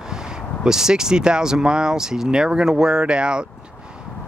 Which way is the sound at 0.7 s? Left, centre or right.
Centre.